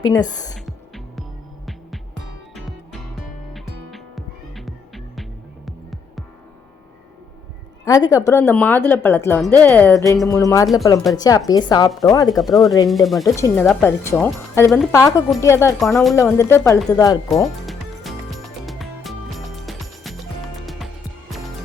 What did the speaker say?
Happiness. அதுக்கப்புறம் அந்த மாதுளை பழத்தில் வந்து 2-3 மாதுளை பழம் பறித்து அப்பயே சாப்பிட்டோம். அதுக்கப்புறம் ஒரு 2 மட்டும் சின்னதாக பறித்தோம். அது வந்து பார்க்க குட்டியாக தான் இருக்கும், ஆனால் உள்ளே வந்துட்டு பழுத்து தான் இருக்கும்.